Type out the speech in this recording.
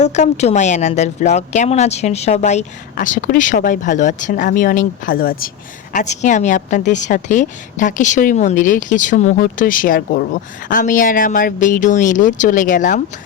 Welcome to my another vlog. কেমন আছেন সবাই? আশা করি সবাই ভালো আছেন। আমি অনেক ভালো আছি। আজকে আমি আপনাদের সাথে ঢাকেশ্বরী মন্দিরের কিছু মুহূর্ত শেয়ার করব। আমি আর আমার বেইডু মিলে চলে গেলাম।